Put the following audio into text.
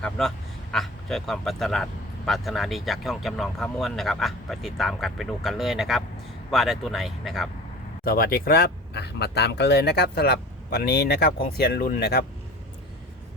ครับเนาะอ่ะช่วยความปรารถนาดีจากช่องจำนองพาม่วนนะครับอ่ะไปติดตามกันไปดูกันเลยนะครับ ว่าได้ตัวไหนนะครับ สวัสดีครับอ่ะมาตามกันเลยนะครับสำหรับวันนี้นะครับของเซียนรุ่นนะครับ